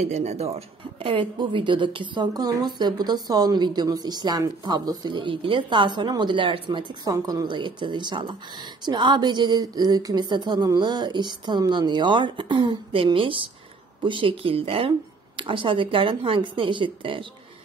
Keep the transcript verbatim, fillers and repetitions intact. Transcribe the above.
Edirne, doğru. Evet, bu videodaki son konumuz ve bu da son videomuz işlem tablosu ile ilgili. Daha sonra modüler aritmetik son konumuza geçeceğiz inşallah. Şimdi A B C D kümesine tanımlı iş tanımlanıyor demiş. Bu şekilde aşağıdakilerden hangisine eşittir?